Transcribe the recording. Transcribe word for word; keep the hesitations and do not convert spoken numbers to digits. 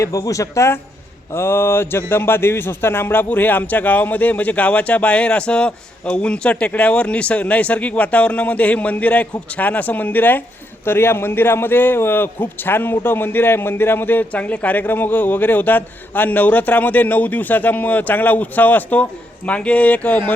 हे बघू शकता, अ, जगदंबा देवी संस्थान अमडापूर हे आमच्या गावामध्ये, म्हणजे गावाच्या बाहेर असं अ, उंच टेकड्यावर निस नैसर्गिक वातावरणामध्ये हे मंदिर आहे. खूप छान असं मंदिर आहे. तर या मंदिरामध्ये अ, खूप छान मोठं मंदिर आहे. मंदिरामध्ये चांगले कार्यक्रम वग- वगैरे होतात आणि नवरात्रामध्ये नऊ दिवसाचा म चांगला उत्सव असतो. मागे एक.